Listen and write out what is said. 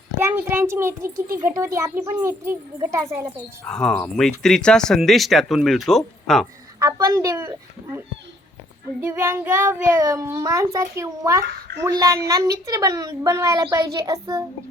त्या मित्रांची मैत्री किती घट होती, आपली पण मैत्री घट असायला पाहिजे. हां, मैत्रीचा संदेश त्यातून मिळतो. हां. आपण दिव्यांग माणसा किंवा मुलांना मित्र बनवायला पाहिजे असं.